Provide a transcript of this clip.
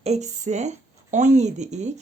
Eksi 17x.